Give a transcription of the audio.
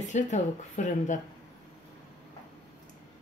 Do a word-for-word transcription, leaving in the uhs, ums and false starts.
Tavuk fırında.